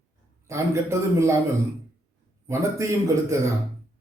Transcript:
தான் கெட்டதும் இல்லாமல் வனத்தையும் கெடுத்ததாம்.